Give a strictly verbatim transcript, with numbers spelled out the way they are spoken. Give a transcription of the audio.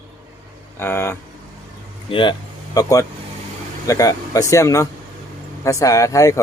อ่า นี่แหละปลากด แล้วก็ปลาเสี่ยมเนาะ ภาษาไทยเขา